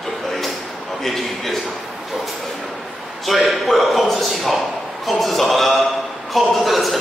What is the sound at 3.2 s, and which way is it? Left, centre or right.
A man's voice, centre.